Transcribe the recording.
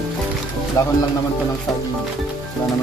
Dahon lang naman to ng saging. Wala naman.